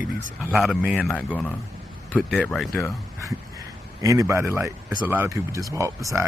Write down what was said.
A lot of men not gonna put that right there. Anybody, like, it's a lot of people just walk beside.